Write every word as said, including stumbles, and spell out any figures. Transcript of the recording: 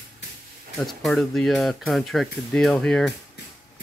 That's part of the uh, contracted deal here.